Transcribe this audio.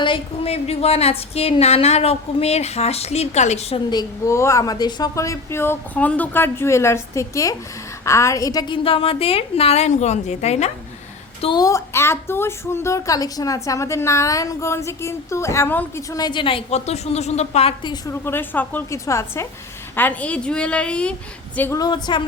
আলাইকুম এভরিওয়ান, আজকে নানা রকমের হাসলির কালেকশন দেখব আমাদের সকলের প্রিয় খন্দকার জুয়েলার্স থেকে। আর এটা কিন্তু আমাদের নারায়ণগঞ্জে, তাই না? তো এত সুন্দর কালেকশন আছে আমাদের নারায়ণগঞ্জে, কিন্তু এমন কিছু নাই যে নাই, কত সুন্দর সুন্দর পার্ক থেকে শুরু করে সকল কিছু আছে। অ্যান্ড এই জুয়েলারি যেগুলো হচ্ছে আমরা